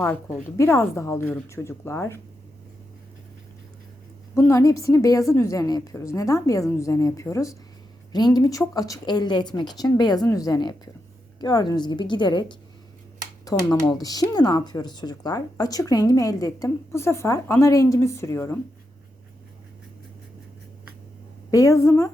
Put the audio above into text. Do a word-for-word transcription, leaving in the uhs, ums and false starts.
Fark oldu. Biraz daha alıyorum çocuklar. Bunların hepsini beyazın üzerine yapıyoruz. Neden beyazın üzerine yapıyoruz? Rengimi çok açık elde etmek için beyazın üzerine yapıyorum. Gördüğünüz gibi giderek tonlama oldu. Şimdi ne yapıyoruz çocuklar? Açık rengimi elde ettim. Bu sefer ana rengimi sürüyorum. Beyazımı